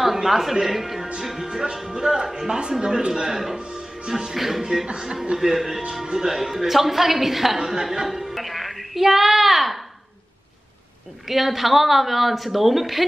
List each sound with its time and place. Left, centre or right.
0.0 s a woman's voice: centre
3.5 s music: right
4.4 s a woman's voice: centre
4.8 s a woman's voice: centre
11.2 s speech: centre